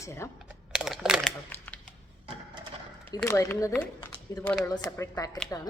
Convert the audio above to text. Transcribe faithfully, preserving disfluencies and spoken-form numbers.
തരാം, തുറക്കുന്നില്ല കേട്ടോ. ഇത് വരുന്നത് ഇതുപോലെയുള്ള സെപ്പറേറ്റ് പാക്കറ്റാണ്.